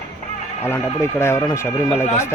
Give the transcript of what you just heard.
అలాంటప్పుడు ఇక్కడ ఎవరైనా శబరిమలకి వస్తే.